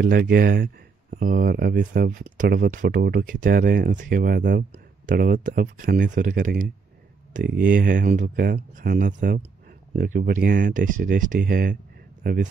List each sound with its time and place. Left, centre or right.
0.0 s speech: right